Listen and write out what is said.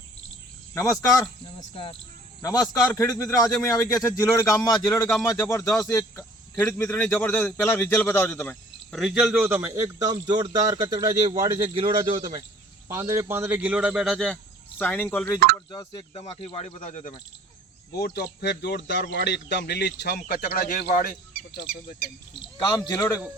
નમસ્કાર. નમસ્કાર. નમસ્કાર ખેડૂત મિત્ર, આજે અમે આવી ગયા છે જિલોડ ગામમાં. જિલોડ ગામમાં જબરજસ્ત એક ખેડૂત મિત્રની જબરજસ્ત, પહેલા રિઝલ્ટ બતાવજો તમે. રિઝલ્ટ જુઓ તમે, એકદમ જોરદાર કચકડા જેવી વાડી છે. ગિલોડા જુઓ તમે, પાંદડે પાંદડે ગિલોડા બેઠા છે. શાઇનિંગ ક્વોલિટી જબરજસ્ત એકદમ. આખી વાડી બતાવજો તમે. ગોળ ચોફેર જોરદાર વાડી, એકદમ લીલી છમ કચકડા જેવી વાડી. ફોટો બતાવી. કામ જિલોડ.